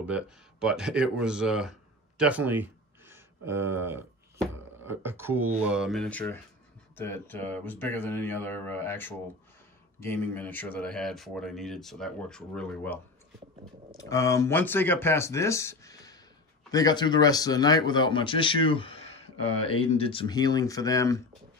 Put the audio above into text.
Bit, but it was definitely a cool miniature that was bigger than any other actual gaming miniature that I had for what I needed, so that worked really well. Once they got past this, they got through the rest of the night without much issue. Aiden did some healing for them.